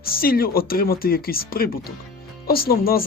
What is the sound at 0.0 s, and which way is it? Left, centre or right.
Speech, left.